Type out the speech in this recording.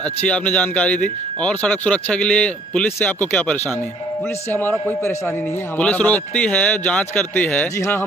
अच्छी आपने जानकारी दी। और सड़क सुरक्षा के लिए पुलिस से आपको क्या परेशानी है? पुलिस से हमारा कोई परेशानी नहीं है। पुलिस रोकती है, जांच करती है। जी हाँ।